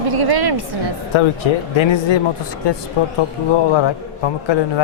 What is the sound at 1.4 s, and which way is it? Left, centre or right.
Speech, left.